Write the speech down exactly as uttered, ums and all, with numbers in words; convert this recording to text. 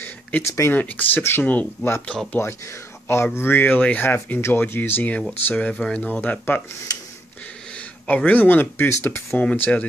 It's been an exceptional laptop. Like, I really have enjoyed using it whatsoever and all that, but I really want to boost the performance out of